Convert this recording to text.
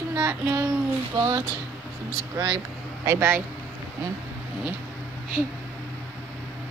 Do not know, but subscribe. Bye bye.